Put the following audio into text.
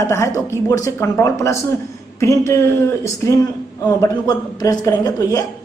आता है तो कीबोर्ड से control plus print screen button को प्रेस करेंगे तो ये।